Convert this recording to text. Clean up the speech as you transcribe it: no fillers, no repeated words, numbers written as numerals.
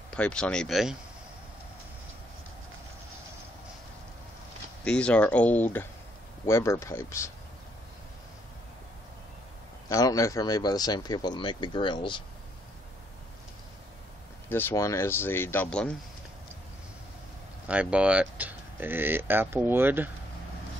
Pipes on eBay. These are old Weber pipes. I don't know if they're made by the same people that make the grills. This one is the Dublin. I bought a applewood.